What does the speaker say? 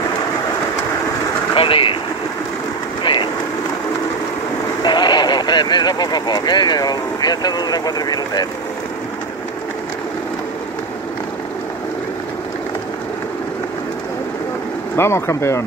Escolti. Bé. Alfred, més a poc a poc, eh? Que el viatge ha de durar 4 minutets. Vamos, campeón.